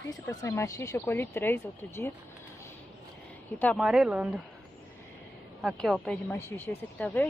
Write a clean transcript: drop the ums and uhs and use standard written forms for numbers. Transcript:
Difícil pra sair maxixe, eu colhi 3 outro dia. E tá amarelando. Aqui, ó, o pé de maxixe. Esse aqui tá verde.